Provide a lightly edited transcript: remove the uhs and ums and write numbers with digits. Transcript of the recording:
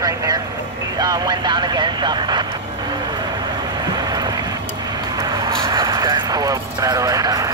Right there. He went down again, shot. 10-4, looking at it right now.